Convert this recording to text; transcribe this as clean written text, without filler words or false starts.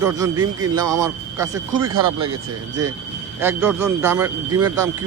Dozen ডিম কিনলাম, আমার কাছে খুবই খারাপ লেগেছে যে এক ডজন ডিমের দাম।